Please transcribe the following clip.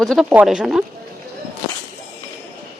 পুজো তো পরে শোনা।